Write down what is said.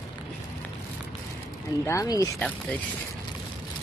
Ang daming stuffed toys.